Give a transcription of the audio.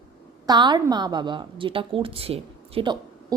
তার মা বাবা যেটা করছে সেটা।